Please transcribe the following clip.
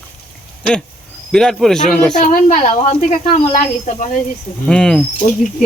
বিরাট পরিশ্রম করছে। তখন বালা ওখান থেকে কামও লাগিছে পাশে দিছে। হুম।